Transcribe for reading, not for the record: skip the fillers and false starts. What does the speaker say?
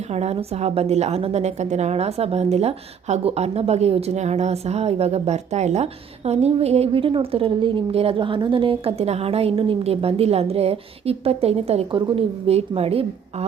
ಹಣವೂ ಸಹ ಬಂದಿಲ್ಲ. 11ನೇ ಕಂತಿನ ಹಣ ಸಹ ಬಂದಿಲ್ಲ ಹಾಗೂ ಅನ್ನಭಾಗ್ಯ ಯೋಜನೆ ಹಣ ಸಹ ಇವಾಗ ಬರ್ತಾ ಇಲ್ಲ. ನೀವು ಈ ವಿಡಿಯೋ ನೋಡ್ತಿರೋದ್ರಲ್ಲಿ ನಿಮ್ಗೆ ಏನಾದರೂ 11ನೇ ಕಂತಿನ ಹಣ ಇನ್ನೂ ನಿಮಗೆ ಬಂದಿಲ್ಲ ಅಂದರೆ 25ನೇ ತಾರೀಕುವರೆಗೂ ನೀವು ವೆಯ್ಟ್ ಮಾಡಿ.